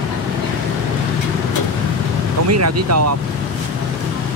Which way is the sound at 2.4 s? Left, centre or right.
Right.